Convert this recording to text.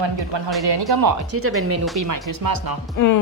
วันหยุดวัน holiday นี่ก็เหมาะที่จะเป็นเมนูปีใหม่คริสต์มาสเนาะ